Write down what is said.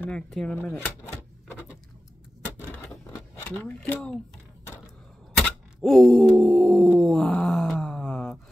Connect here in a minute. Here we go. Oh, wow.